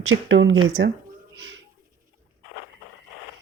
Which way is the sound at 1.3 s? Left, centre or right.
Right.